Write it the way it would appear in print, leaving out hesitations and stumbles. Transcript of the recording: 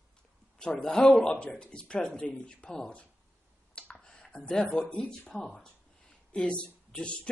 Sorry, the whole object is present in each part. And therefore each part is